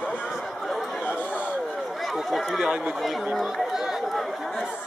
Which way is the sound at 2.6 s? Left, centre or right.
Centre.